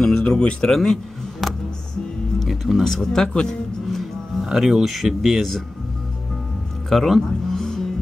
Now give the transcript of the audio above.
С другой стороны, это у нас вот так вот. Орел еще без корон.